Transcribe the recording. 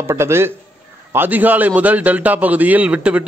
அதிகாலை முதல் டெல்டா பகுதியில் விட்டுவிட்டு.